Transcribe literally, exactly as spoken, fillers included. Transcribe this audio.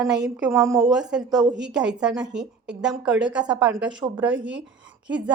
नाही किंवा मऊ असेल तोही घ्यायचा नाही. एकदम कडक असा पांढरा शुभ्र ही खीस.